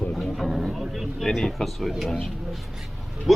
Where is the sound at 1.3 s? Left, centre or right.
Centre.